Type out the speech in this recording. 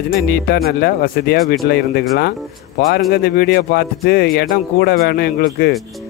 நீட்டாக நல்லா வசதியாக வீட்டில் இருந்துக்கலாம். பாருங்கள், இந்த வீடியோ பார்த்துட்டு இடம் கூட வேணும் எங்களுக்கு.